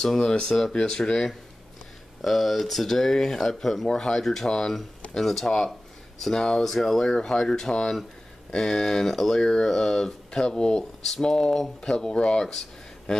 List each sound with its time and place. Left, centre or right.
0.2 s speech: left
2.2 s speech: centre
3.8 s speech: centre
9.4 s speech: centre